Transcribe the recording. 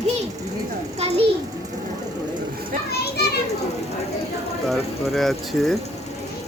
তারপরে আছে।